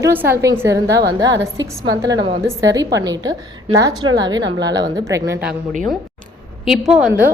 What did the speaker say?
ஹைட்ரோசால்பிங்ஸ் இருந்தால் வந்து அதை 6 மந்த்தில் நம்ம வந்து சரி பண்ணிவிட்டு நேச்சுரலாகவே நம்மளால் வந்து ப்ரெக்னென்ட் ஆக முடியும். இப்போ வந்து